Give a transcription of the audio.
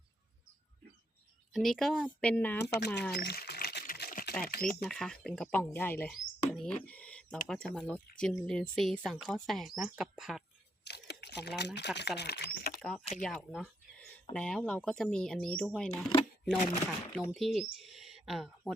อันนี้ก็เป็นน้ำประมาณ 8 ลิตรนะคะ เป็นกระป๋องใหญ่เลยตอนนี้เราก็จะมาลดจุลินทรีย์สังเคราะห์แสงนะกับผัก ของเรานะผักสลัดก็เขย่าเนาะ แล้วเราก็จะมีอันนี้ด้วยเนาะนมค่ะ นมที่ หมด